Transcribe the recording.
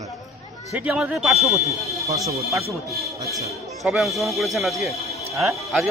সেটি আমাদের পার্শ্ববর্তী। পার্শ্ববর্তী। পার্শ্ববর্তী। আচ্ছা, সবাই অংশগ্রহণ করেছেন আজকে? হ্যাঁ। আজকে।